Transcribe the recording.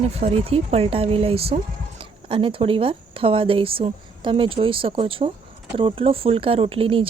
ફરીથી પલટાવી લઈશું અને થોડીવાર થવા દઈશું. તમે જોઈ શકો છો, રોટલો ફુલકા રોટલીની.